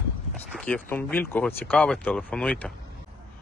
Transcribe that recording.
Ось такий автомобіль, кого цікавить, телефонуйте.